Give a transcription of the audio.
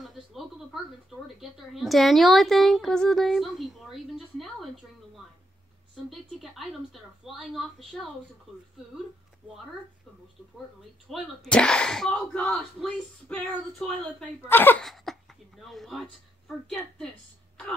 This local department store to get their hands Daniel, I think, was his name. Some people are even just now entering the line. Some big ticket items that are flying off the shelves include food, water, but most importantly, toilet paper. Oh gosh, please spare the toilet paper. You know what? Forget this.